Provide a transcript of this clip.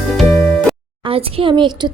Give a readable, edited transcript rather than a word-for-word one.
আজকে আমি একটু